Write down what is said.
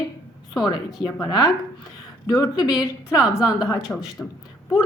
sonra 2 yaparak dörtlü bir trabzan daha çalıştım.